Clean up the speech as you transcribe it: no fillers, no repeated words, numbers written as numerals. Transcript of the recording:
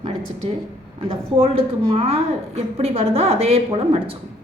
மடிச்சுட்டு அந்த ஃபோல்டுக்கு எப்படி வருதோ அதே போல் மடிச்சுக்கணும்.